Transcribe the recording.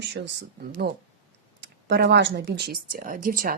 Що, ну, переважна більшість дівчат.